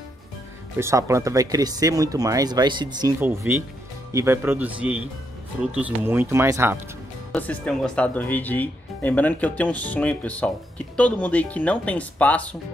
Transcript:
Pois sua planta vai crescer muito mais, vai se desenvolver e vai produzir aí frutos muito mais rápido. Se vocês tenham gostado do vídeo aí, lembrando que eu tenho um sonho, pessoal, que todo mundo aí que não tem espaço